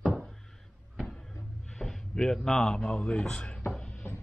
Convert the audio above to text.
Vietnam, all these.